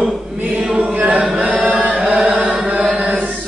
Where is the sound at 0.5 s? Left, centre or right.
Right.